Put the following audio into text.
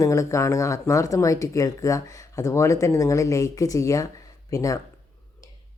നിങ്ങൾ കാണുക, ആത്മാർത്ഥമായിട്ട് കേൾക്കുക. അതുപോലെ തന്നെ നിങ്ങൾ ലൈക്ക് ചെയ്യുക. പിന്നെ.